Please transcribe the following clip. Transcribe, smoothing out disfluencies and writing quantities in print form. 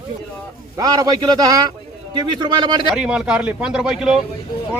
10 रुपये किलो, 10 ते 20 रुपयाला मांडते. अरे माल कारले 15 रुपये किलो, 16.